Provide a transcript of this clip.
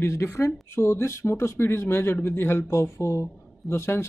Is different. So this motor speed is measured with the help of the sensor.